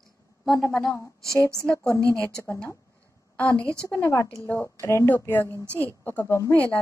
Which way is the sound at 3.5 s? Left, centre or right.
Right.